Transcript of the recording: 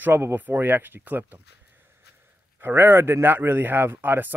Trouble before he actually clipped him. Pereira did not really have Adesanya.